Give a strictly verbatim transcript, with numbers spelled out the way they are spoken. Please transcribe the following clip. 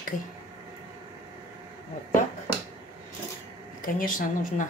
Вот так. Конечно, нужно.